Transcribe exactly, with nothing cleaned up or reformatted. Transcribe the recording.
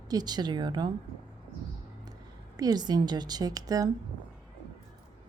Geçiriyorum. Bir zincir çektim.